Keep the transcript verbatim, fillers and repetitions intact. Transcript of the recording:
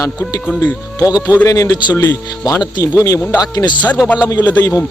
நான் கூட்டிக் கொண்டு போக போகிறேன் என்று சொல்லி வானத்தையும் பூமியையும் உண்டாக்கின சர்வ வல்லமையுள்ள தெய்வம்.